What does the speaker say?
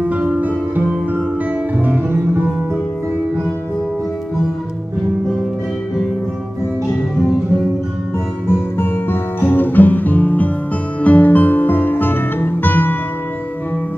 (no speech)